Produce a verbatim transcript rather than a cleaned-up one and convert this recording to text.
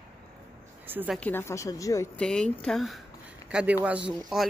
Esses daqui na faixa de oitenta. Cadê o azul? Olha.